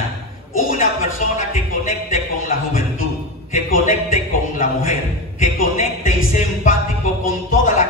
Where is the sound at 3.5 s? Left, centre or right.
Left.